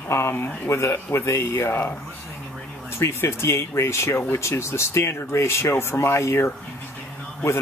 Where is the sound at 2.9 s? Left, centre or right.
Left.